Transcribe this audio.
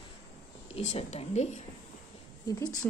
ఈ షెడ్ అండి. ఇది చిన్న.